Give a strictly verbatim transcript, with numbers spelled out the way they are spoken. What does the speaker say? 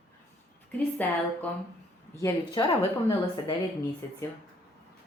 В кріселко. Єві вчора виповнилося дев'ять місяців.